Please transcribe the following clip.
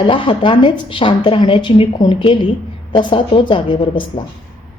त्याला हातानेच शांत राहण्याची मी खूण केली तसा तो जागेवर बसला.